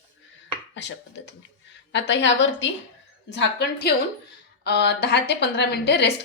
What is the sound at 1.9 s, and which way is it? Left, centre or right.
A woman's voice, left.